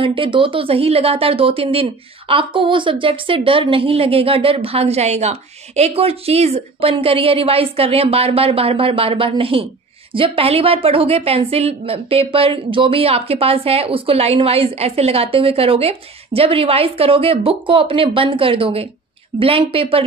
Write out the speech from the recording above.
घंटे दो तो सही, लगातार 2-3 दिन, आपको वो सब्जेक्ट से डर नहीं लगेगा, डर भाग जाएगा। एक और चीज अपन करिए, रिवाइज कर रहे हैं बार बार बार बार बार बार नहीं। जब पहली बार पढ़ोगे, पेंसिल पेपर जो भी आपके पास है उसको लाइन वाइज ऐसे लगाते हुए करोगे। जब रिवाइज करोगे बुक को अपने बंद कर दोगे, ब्लैंक पेपर।